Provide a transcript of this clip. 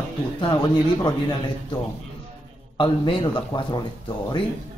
Battuta, ogni libro viene letto almeno da quattro lettori.